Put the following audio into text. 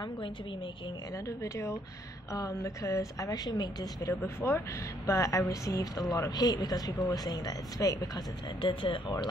I'm going to be making another video because I've actually made this video before, but I received a lot of hate because people were saying that it's fake because it's edited or